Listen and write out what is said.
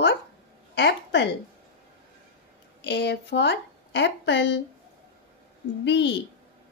For apple. A for apple. B.